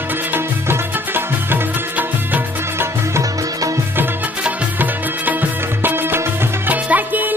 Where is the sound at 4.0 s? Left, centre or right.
Right.